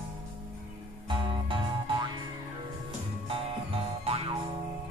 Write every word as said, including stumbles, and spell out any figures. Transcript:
(no speech)